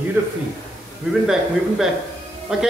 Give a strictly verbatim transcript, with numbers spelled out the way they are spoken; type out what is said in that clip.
Beautifully. Moving back, moving back. Okay.